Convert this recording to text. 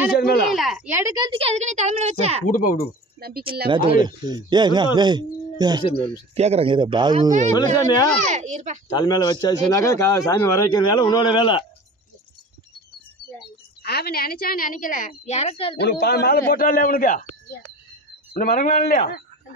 புரியல. எடுக்கிறதுக்கு எதுக்கு நீ தலைமையில வச்ச? விடுப்பா விடு. நம்பிக்கை இல்ல. நேத்து விடு. ஏய் ஏய் ஏய் கேக்குறாங்க இரு, பாபு. சொல்லு சாமி. இருப்பா. தலை மேல வச்சாச்சுனாக்கா சாமி வர வைக்கிற வேலை உன்னோட வேலை. அவன் நினைச்சா நினைக்கல, இறக்கிறது உனக்கு மேல போட்டா இல்லையா? உனக்கு உன்னை மறங்களா இல்லையா?